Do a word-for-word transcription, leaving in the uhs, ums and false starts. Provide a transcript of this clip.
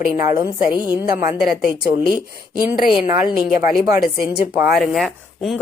அப்படின்னாலும் சரி, இந்த மந்திரத்தை சொல்லி இன்றைய நாள் நீங்க வழிபாடு செஞ்சு பாருங்க. உங்க.